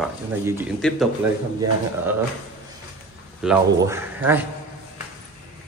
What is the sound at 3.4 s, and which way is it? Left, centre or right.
Speech, centre.